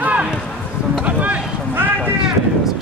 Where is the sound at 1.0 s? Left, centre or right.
Right.